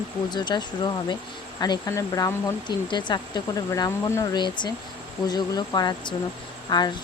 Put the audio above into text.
পুজোটা শুরু হবে। আর এখানে ব্রাহ্মণ 3টে 4টে করে ব্রাহ্মণও রয়েছে পুজোগুলো করার জন্য। আর।